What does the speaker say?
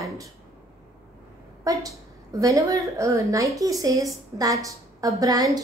But whenever Nike says that a brand